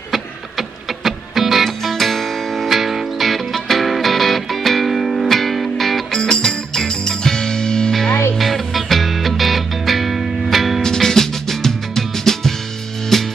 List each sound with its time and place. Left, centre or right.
0.1 s music: centre
6.1 s music: centre
8.4 s music: centre
10.8 s music: centre